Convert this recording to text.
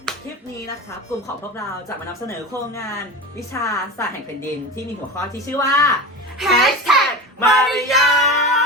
คลิปนี้นะครับกลุ่มของพวกเราจะมานำเสนอโครงงานวิชาศาสตร์แห่งแผ่นดินที่มีหัวข้อที่ชื่อว่า #มารยา